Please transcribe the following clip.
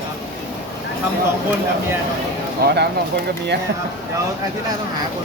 ทำสองคนกับเมีย อ๋อทำสองคนกับเมีย ครับเดี๋ยวอาทิตย์หน้าต้องหาคน